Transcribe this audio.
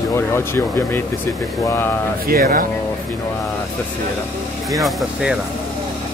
Oggi ovviamente siete qua fiera fino a stasera. Fino a stasera.